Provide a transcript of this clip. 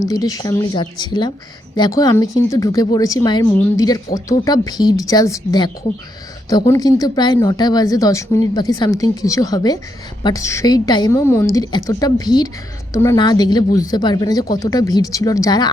মন্দিরের সামনে যাচ্ছিলাম। দেখো আমি কিন্তু ঢুকে পড়েছি মায়ের মন্দিরের, কতটা ভিড় জাস্ট দেখো। তখন কিন্তু প্রায় 9টা বাজে 10 মিনিট বাকি সামথিং কিছু হবে, বাট সেই টাইমেও মন্দির এতটা ভিড়, তোমরা না দেখলে বুঝতে পারবে না যে কতটা ভিড় ছিল। আর যারা